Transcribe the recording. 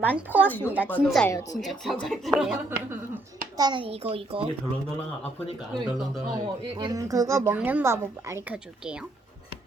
퍼왔습니다. 진짜예요, 진짜 진짜. 일단은 이거. 이게 덜렁덜렁 아프니까 안 덜렁덜렁. 그거 먹는 방법 가르쳐 줄게요.